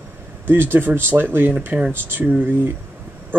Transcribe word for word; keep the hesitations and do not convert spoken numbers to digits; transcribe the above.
These differed slightly in appearance to the.